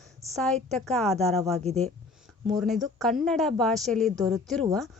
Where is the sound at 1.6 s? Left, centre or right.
Right.